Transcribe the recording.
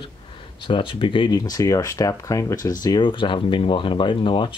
So that should be good. You can see our step count, which is 0 because I haven't been walking about in the watch.